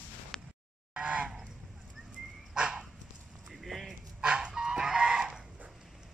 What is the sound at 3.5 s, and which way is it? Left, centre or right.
Clip-clop, centre.